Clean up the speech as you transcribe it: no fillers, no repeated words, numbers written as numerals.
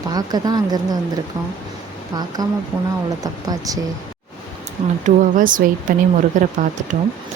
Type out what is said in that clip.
பார்க்க தான் அங்கேருந்து வந்திருக்கோம். பார்க்காம போனால் அவ்வளோ தப்பாச்சே. 2 ஹவர்ஸ் வெயிட் பண்ணி முருகரை பார்த்துட்டோம்.